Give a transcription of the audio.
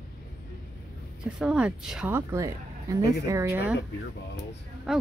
Just a lot of chocolate in this area. Chocolate beer bottles. Oh.